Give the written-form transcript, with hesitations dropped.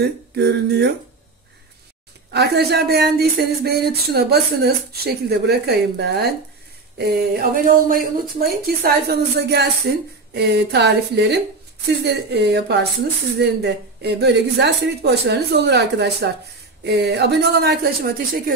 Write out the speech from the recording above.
Görünüyor. Arkadaşlar beğendiyseniz beğeni tuşuna basınız. Şu şekilde bırakayım ben. Abone olmayı unutmayın ki sayfanıza gelsin tariflerim. Siz de yaparsınız. Sizlerin de böyle güzel simit poğaçalarınız olur arkadaşlar. Abone olan arkadaşıma teşekkür